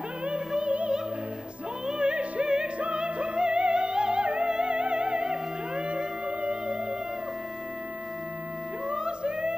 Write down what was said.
Sein Schicksal.